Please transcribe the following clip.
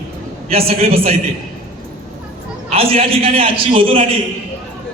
या सगळे बसा इथे. आज या ठिकाणी आजची वधूराणी.